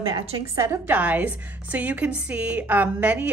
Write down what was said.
Matching set of dies. So you can see many